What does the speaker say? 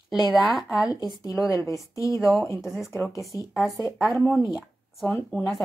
Le da al estilo del vestido, entonces creo que sí hace armonía. Son unas